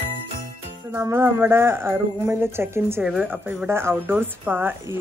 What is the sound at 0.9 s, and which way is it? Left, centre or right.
Speech, centre.